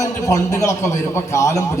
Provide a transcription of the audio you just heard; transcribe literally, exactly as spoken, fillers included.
ഫണ്ടുകളൊക്കെ വരുമ്പോൾ കാലം.